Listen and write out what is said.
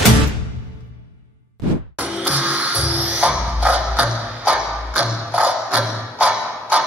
(no speech)